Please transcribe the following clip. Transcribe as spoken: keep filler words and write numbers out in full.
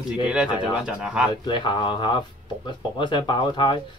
自己咧就最穩陣啦嚇。你行下，卜一卜一聲爆咗胎。